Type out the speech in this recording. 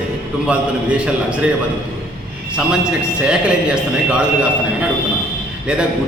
కుటుంబాలతో విదేశాల్లో లగ్జరీగా బతుకుతూ సంబంధించిన శాఖలు ఏం చేస్తున్నాయి, గాడులు కాస్తున్నాయని అడుగుతున్నాను. లేదా.